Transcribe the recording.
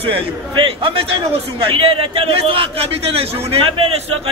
Ya yo. Amesani na kosunga ye. Yesu akabi te na journée. Mabele swaka.